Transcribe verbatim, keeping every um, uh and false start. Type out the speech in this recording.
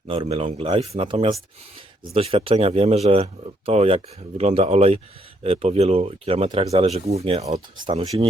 Normy long life. Natomiast z doświadczenia wiemy, że to, jak wygląda olej po wielu kilometrach, zależy głównie od stanu silnika.